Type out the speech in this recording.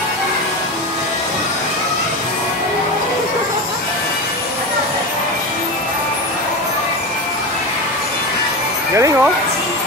Galing oh.